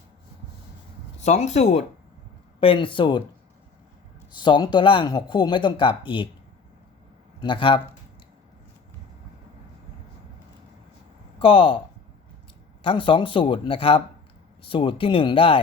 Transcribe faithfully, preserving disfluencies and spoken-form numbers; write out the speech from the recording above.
สองสูตรเป็นสูตร สองตัวล่างหกคู่ไม่ต้องกลับอีก นะครับ ก็ ทั้งสองสูตรนะครับ สูตรที่หนึ่งได้